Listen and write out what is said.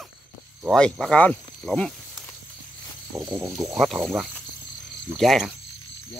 Rồi bắt lên, lụm. Ồ, con chuột hết hồn ra. Chuột cháy hả?